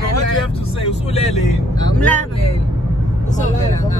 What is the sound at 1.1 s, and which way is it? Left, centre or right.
Vehicle, left.